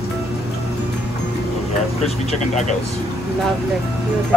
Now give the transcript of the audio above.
Those are our crispy chicken tacos. Lovely. Beautiful.